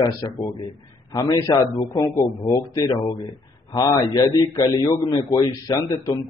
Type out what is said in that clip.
रह सकोगे, हमेशा दुखों को भोगते रहोगे। हाँ, यदि कलयुग में कोई संत तुमको